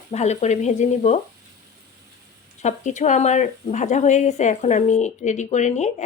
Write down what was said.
ভালো করে ভেজে নিব। সব কিছু আমার ভাজা হয়ে গেছে, এখন আমি রেডি করে নিয়ে।